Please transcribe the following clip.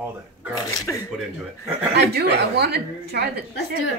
All the garbage you just put into it. I do. I want to try the Let's do it.